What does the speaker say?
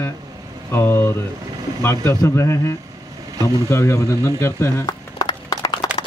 और मार्गदर्शन रहे हैं, हम उनका भी अभिनंदन करते हैं।